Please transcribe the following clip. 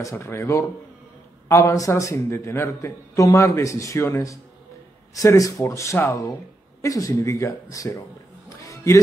Alrededor, avanzar sin detenerte, tomar decisiones, ser esforzado. Eso significa ser hombre. Y